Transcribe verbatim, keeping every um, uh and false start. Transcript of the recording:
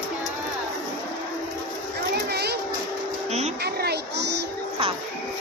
เอาได้ไหม อืม อร่อยดี ค่ะ